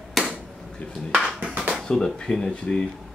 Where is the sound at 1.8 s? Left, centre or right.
Centre.